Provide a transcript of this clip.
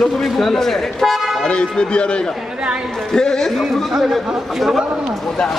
अरे इसमें दिया रहेगा.